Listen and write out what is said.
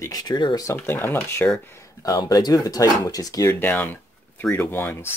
The extruder or something, I'm not sure. But I do have the Titan, which is geared down 3 to 1.